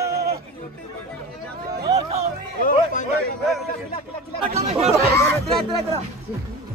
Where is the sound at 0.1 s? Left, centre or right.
Right.